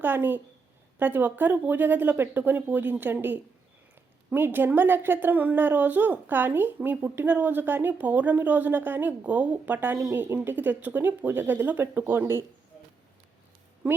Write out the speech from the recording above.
కానీ ప్రతి ఒక్కరూ పూజ గదిలో పెట్టుకుని పూజించండి. మీ జన్మ నక్షత్రం ఉన్న రోజు కానీ, మీ పుట్టినరోజు కానీ, పౌర్ణమి రోజున కానీ గోవు పటాన్ని మీ ఇంటికి తెచ్చుకుని పూజ గదిలో పెట్టుకోండి. మీ